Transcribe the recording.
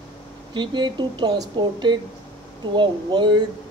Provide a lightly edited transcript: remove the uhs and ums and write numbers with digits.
Prepare to transported to a world.